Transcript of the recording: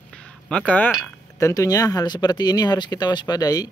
Maka tentunya hal seperti ini harus kita waspadai.